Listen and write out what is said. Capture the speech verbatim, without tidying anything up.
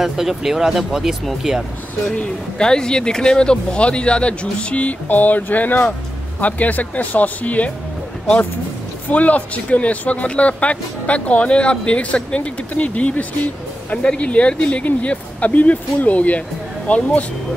इसका जो फ्लेवर आता है बहुत ही स्मोकी आता है। सही। गाइस ये दिखने में तो बहुत ही ज़्यादा जूसी और जो है ना आप कह सकते हैं सॉसी है और full of chicken है इस वक्त, मतलब pack pack on है। आप देख सकते हैं कि कितनी डीप इसकी अंदर की लेयर थी, लेकिन ये अभी भी फुल हो गया है ऑलमोस्ट।